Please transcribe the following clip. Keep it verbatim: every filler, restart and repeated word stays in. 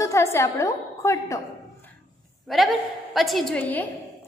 શું થશે આપણો? ખોટો, બરાબર? પછી જોઈએ.